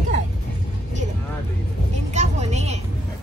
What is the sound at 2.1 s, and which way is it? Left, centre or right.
Vehicle, right.